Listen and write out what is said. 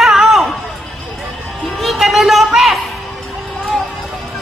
Tao! Hindi kami Lopez!